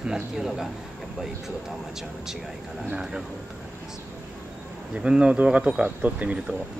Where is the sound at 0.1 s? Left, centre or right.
Centre.